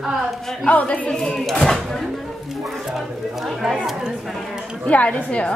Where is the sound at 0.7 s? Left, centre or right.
Left.